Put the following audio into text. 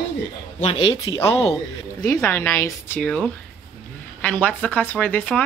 180. Oh, these are nice too. And what's the cost for this one?